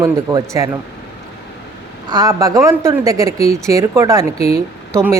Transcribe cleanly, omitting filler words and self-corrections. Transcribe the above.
ముందుకు వచ్చాను. ఆ భగవంతుని దగ్గరికి చేరుకోవడానికి 9.